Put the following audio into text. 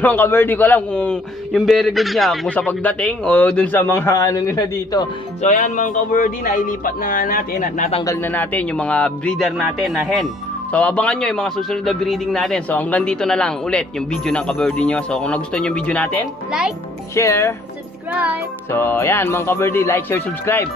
Mga ka-birdie ko alam kung yung very good niya, kung sa pagdating o dun sa mga ano nila dito. So ayan mga ka-birdie, nailipat na nga natin at natanggal na natin yung mga breeder natin na hen. So abangan nyo yung mga susunod na breeding natin. So hanggang dito na lang ulit yung video ng ka-birdie nyo. So kung nagustuhan nyo yung video natin, like, share, subscribe. So ayan mga ka-birdie, like, share, subscribe.